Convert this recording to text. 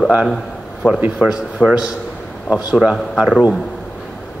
Quran, 41st verse of Surah Ar-Rum.